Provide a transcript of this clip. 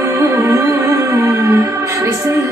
They say.